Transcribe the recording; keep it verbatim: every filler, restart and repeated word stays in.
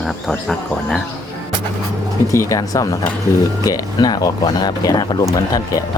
ครับถอดปลั๊กก่อนนะ วิธีการซ่อมนะครับ คือแกะหน้าออกก่อนนะครับ แกะหน้าพัดลมเหมือนท่านแกะ